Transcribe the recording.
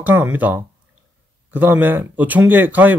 막강합니다. 그 다음에 어촌계 가입.